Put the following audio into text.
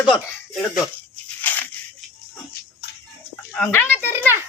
ধর, এটা ধর। আঙ্গ তেরি না।